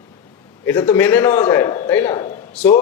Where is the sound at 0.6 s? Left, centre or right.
Centre.